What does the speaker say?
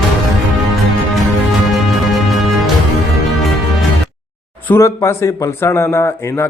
સુરત પાસે પલસાણાના એના.